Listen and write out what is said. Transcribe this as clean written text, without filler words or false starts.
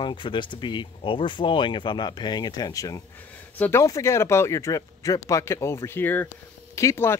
For this to be overflowing if I'm not paying attention. So don't forget about your drip bucket over here. Keep lots.